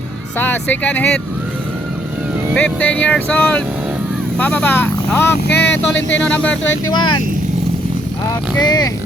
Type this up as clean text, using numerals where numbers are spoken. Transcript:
Sa second hit, 15 years old, pababa. Okay, Tolentino number 21. Okay.